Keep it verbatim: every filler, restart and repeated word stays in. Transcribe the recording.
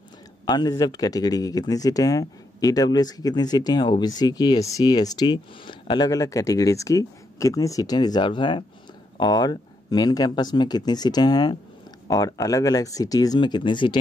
Unreserved category की कितनी सीटें हैं, E W S की कितनी सीटें हैं, O B C की, S C, S T, अलग अलग कैटेगरीज की कितनी सीटें रिजर्व हैं और मेन कैंपस में कितनी सीटें हैं और अलग अलग सिटीज़ में कितनी सीटें।